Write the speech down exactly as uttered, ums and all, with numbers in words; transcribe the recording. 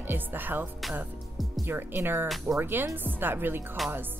It's the health of your inner organs that really cause.